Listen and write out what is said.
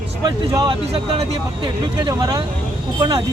સ્પષ્ટ જવાબ આપી શકતા નથી. ફક્ત એટલું જ કે અમારા ઉપરના.